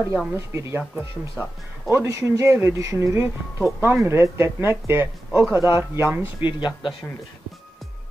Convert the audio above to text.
Yanlış bir yaklaşımsa, o düşünce ve düşünürü toptan reddetmek de o kadar yanlış bir yaklaşımdır.